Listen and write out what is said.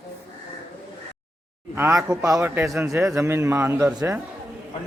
આ આખું power station છે, જમીનમાં અંદર છે.